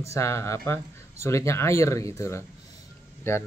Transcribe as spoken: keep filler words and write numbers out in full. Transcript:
Sa, apa sulitnya air gitu loh. Dan